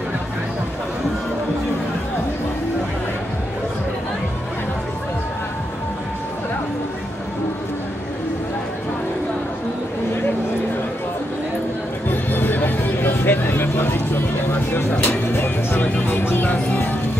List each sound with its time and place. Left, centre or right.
12.1 s music: left